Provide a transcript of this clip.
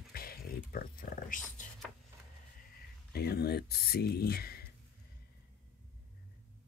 Paper first. And let's see.